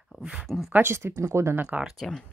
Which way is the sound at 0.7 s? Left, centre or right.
Right.